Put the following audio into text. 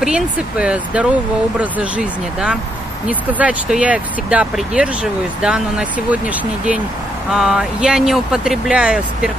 Принципы здорового образа жизни, да. Не сказать, что я их всегда придерживаюсь, да, но на сегодняшний день я не употребляю спиртное.